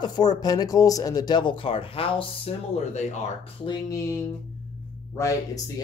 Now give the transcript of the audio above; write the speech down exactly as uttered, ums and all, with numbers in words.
The Four of Pentacles and the Devil card, how similar they are. Clinging, right? It's the